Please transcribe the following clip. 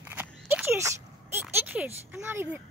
Itches. It itches. I'm not even.